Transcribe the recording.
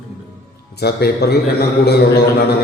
Sir, പേപ്പറിൽ എണ്ണം കൂടുതലുള്ളതുകൊണ്ടാണ്.